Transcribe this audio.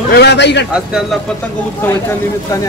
आज त्यांना पतंग उत्सवाच्या निमित्ताने.